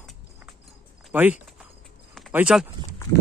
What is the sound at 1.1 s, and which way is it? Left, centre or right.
Speech, centre.